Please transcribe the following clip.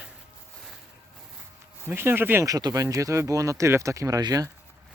Myślę, że większe to będzie. To by było na tyle w takim razie.